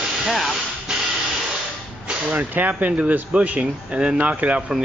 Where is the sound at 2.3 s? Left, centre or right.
Right.